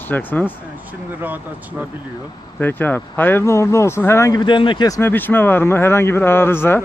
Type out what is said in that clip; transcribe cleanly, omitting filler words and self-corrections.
Açacaksınız. Yani şimdi rahat açılabiliyor. Peki abi. Hayırlı uğurlu olsun. Herhangi bir delme, kesme, biçme var mı? Herhangi bir arıza?